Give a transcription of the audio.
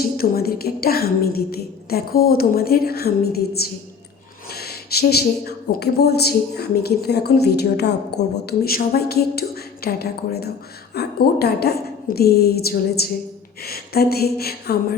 তোমাদেরকে একটা হাম্মি দিতে, দেখো ও তোমাদের হাম্মি দিচ্ছে। শেষে ওকে বলছি আমি কিন্তু এখন ভিডিওটা অফ করব, তুমি সবাইকে একটু টাটা করে দাও। আর ও টাটা দিয়েই চলেছে। তাতে আমার।